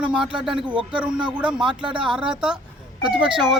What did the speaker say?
మాట్లాడడానికి ఒక్కరున్నా కూడా మాట్లాడే అర్హత ప్రతిపక్ష హోదా.